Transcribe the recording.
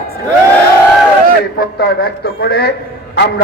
সেই প্রত্যয় ব্যক্ত করে আমরা।